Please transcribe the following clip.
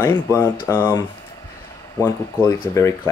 But one could call it a very